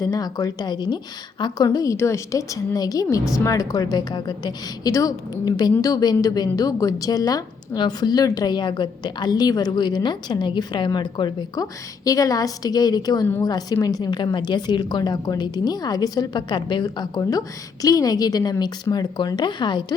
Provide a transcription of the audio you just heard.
ಅದನ್ನು ಹಾಕ್ಕೊಳ್ತಾ ಇದ್ದೀನಿ. ಹಾಕ್ಕೊಂಡು ಇದು ಅಷ್ಟೇ ಚೆನ್ನಾಗಿ ಮಿಕ್ಸ್ ಮಾಡ್ಕೊಳ್ಬೇಕಾಗತ್ತೆ. ಇದು ಬೆಂದು ಬೆಂದು ಬೆಂದು ಗೊಜ್ಜೆಲ್ಲ ಫುಲ್ಲು ಡ್ರೈ ಆಗುತ್ತೆ. ಅಲ್ಲಿವರೆಗೂ ಇದನ್ನು ಚೆನ್ನಾಗಿ ಫ್ರೈ ಮಾಡ್ಕೊಳ್ಬೇಕು. ಈಗ ಲಾಸ್ಟಿಗೆ ಇದಕ್ಕೆ ಒಂದು 3 ಹಸಿಮೆಣಸಿನ್ಕಾಯಿ ಮಧ್ಯ ಸೀಳ್ಕೊಂಡು ಹಾಕ್ಕೊಂಡಿದ್ದೀನಿ. ಹಾಗೆ ಸ್ವಲ್ಪ ಕರಿಬೇವು ಹಾಕ್ಕೊಂಡು ಕ್ಲೀನಾಗಿ ಇದನ್ನು ಮಿಕ್ಸ್ ಮಾಡಿಕೊಂಡ್ರೆ ಆಯಿತು.